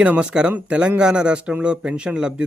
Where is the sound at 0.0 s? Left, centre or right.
Centre.